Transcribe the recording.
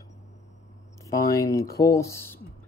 Fine, coarse.